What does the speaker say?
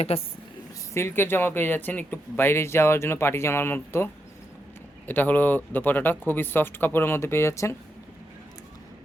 একটা সিল্কের জামা পেয়ে যাচ্ছেন, একটু বাইরে যাওয়ার জন্য পাটি জামার মতো। এটা হলো দোপাট্টাটা, খুবই সফট কাপড়ের মধ্যে পেয়ে যাচ্ছেন।